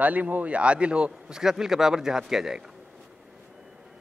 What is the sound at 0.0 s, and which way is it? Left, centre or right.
A man's voice, right.